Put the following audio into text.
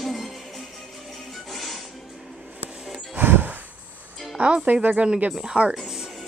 I don't think they're going to give me hearts.